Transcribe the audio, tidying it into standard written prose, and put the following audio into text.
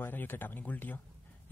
गएर यो केटा पनि गुल्टियो।